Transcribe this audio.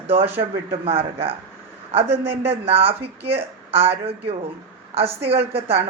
ദോഷം വിട്ടുമാറുക. അത് നിന്റെ നാഭിക്ക് ആരോഗ്യവും അസ്ഥികൾക്ക്.